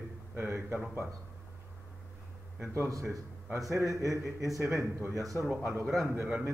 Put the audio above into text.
Carlos Paz. Entonces, hacer ese evento y hacerlo a lo grande realmente.